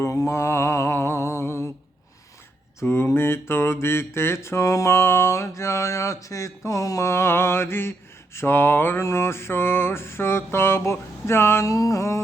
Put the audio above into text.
মা। তুমি তো দিতেছ মা, যা আছে তোমারি, স্বর্ণ শস্য তব জাহ্নবী।